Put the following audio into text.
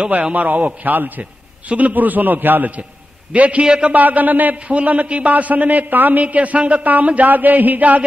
ભાઈ, અમારો આવો ખ્યાલ છે, સુગ્ન પુરુષોનો ખ્યાલ છે. દેખી એક બાગન મેં ફૂલન કી બાસન મેં કામી કે સંગ કામ જાગે હી જાગે.